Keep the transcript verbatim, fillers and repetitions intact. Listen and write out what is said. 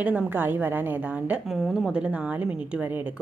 നമുക്കായി വരാൻ ഏതാണ്ട് മൂന്ന് മുതൽ നാല് മിനിറ്റ് വരെ എടുക്കും.